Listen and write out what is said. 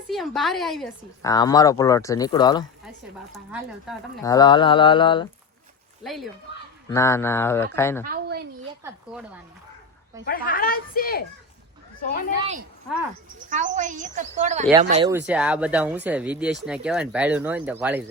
છીએ, બારે આવ્યા છીએ. આ અમારો પ્લોટ છે, નીકળો હાલો. હશે બાપા, હાલો તો તમને. હાલો હાલો હાલો હાલો હાલો. લઈ લ્યો. ના ના, હવે ખાઈ ને. ખાવું હોય ને એક જ તોડવાનું. પણ હારા જ છે સોને. નહીં. હા. ખાવું હોય એક જ તોડવાનું. એમાં એવું છે, આ બધા હું છે વિદેશના કહેવાય ને, ભાડું ન હોય ને તો પાળી.